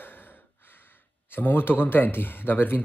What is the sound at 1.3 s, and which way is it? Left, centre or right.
Speech, left.